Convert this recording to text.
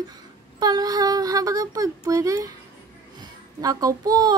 Nakaw po.